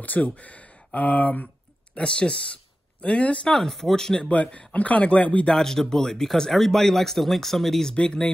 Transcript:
Too. That's just, it's not unfortunate, but I'm kind of glad we dodged a bullet because everybody likes to link some of these big name